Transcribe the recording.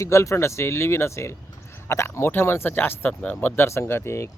Girlfriend असेल, live in असेल. आता मोठ्या माणसाच्या असतात ना मतदारसंघात एक.